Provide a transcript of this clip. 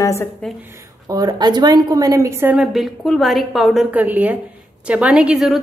सकते हैं। और अजवाइन को मैंने मिक्सर में बिल्कुल बारीक पाउडर कर लिया है, चबाने की जरूरत।